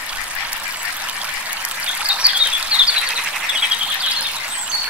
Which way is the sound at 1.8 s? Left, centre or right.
Right.